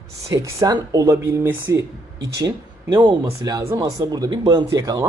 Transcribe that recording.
80 olabilmesi için ne olması lazım? Aslında burada bir bağıntı yakalamam.